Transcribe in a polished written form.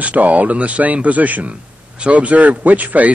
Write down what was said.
Installed in the same position, so observe which face.